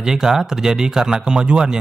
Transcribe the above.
JK terjadi karena kemajuan yang